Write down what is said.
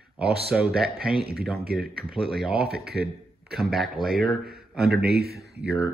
Also, that paint, if you don't get it completely off, it could come back later underneath your